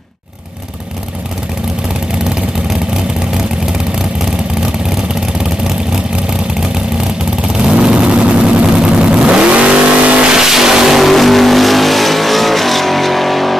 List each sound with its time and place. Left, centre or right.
7.7 s vehicle: right
10.3 s vehicle: centre